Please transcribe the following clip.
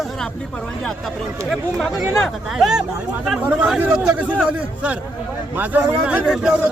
Sir, आपली परवानगी आतापर्यंत आता काय झालेलं आहे? माझं म्हणणं परवानगी रद्द कशी झाली? सर, माझं म्हणणं आहे. भेटल्यावर.